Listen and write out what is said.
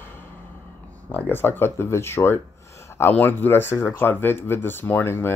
I guess I cut the vid short. I wanted to do that 6 o'clock vid this morning, man.